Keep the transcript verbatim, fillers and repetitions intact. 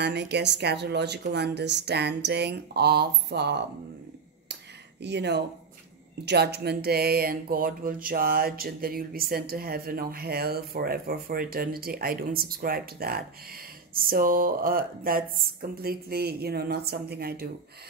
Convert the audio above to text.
Eschatological understanding of, um, you know, Judgment Day and God will judge and then you'll be sent to heaven or hell forever for eternity. I don't subscribe to that. So uh, that's completely, you know, not something I do.